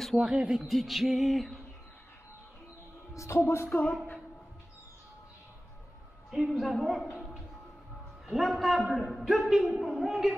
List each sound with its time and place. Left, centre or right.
0.0 s speech: centre
0.7 s music: centre
3.2 s speech: left
3.6 s speech: left
6.5 s music: centre
8.3 s music: centre